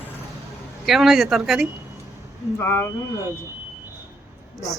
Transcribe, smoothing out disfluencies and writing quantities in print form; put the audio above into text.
কেমন হয়েছে তরকারি? দারুণ হয়েছে।